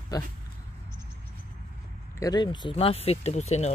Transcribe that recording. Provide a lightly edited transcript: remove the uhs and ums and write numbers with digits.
Bak. Görüyor musunuz? Mahvetti bu sene.